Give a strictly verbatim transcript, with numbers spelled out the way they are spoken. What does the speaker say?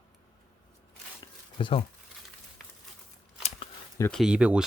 그래서 이렇게 이백오십.